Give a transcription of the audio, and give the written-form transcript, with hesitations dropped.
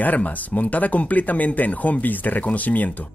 Armas montada completamente en Humvees de reconocimiento.